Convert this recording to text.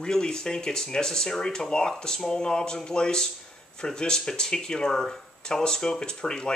Really think it's necessary to lock the small knobs in place. For this particular telescope, it's pretty light.